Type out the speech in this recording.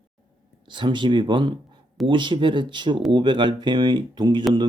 32번 50Hz 500rpm의 동기전동.